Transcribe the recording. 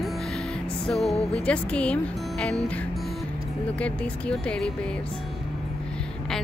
So we just came and look at these cute teddy bears. And